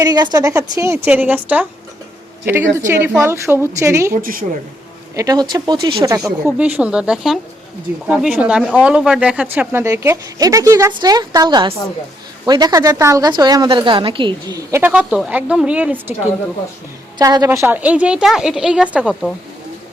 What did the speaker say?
Cherry গাছটা দেখাচ্ছি, এই চেরি গাছটা, এটা কিন্তু চেরি ফল, সবুজ চেরি। 2500 টাকা। এটা হচ্ছে 2500 টাকা। খুবই সুন্দর দেখেন, খুবই সুন্দর। আমি অল ওভার দেখাচ্ছি আপনাদেরকে। এটা কি গাছ রে? তাল গাছ। ওই দেখা যায় তাল গাছ, ওই আমাদের গা নাকি? এটা কত? একদম রিয়েলিস্টিক কিন্তু। 4500। আর এই যে এটা, এই গাছটা কত?